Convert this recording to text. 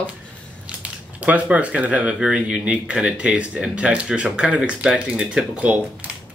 Quest bars kind of have a very unique kind of taste and texture, so I'm kind of expecting the typical